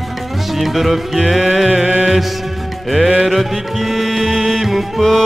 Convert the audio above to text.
Συντροφιές, ερωτική μου.